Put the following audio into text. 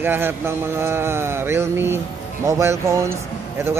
Naghahanap ng mga Realme mobile phones. Ito.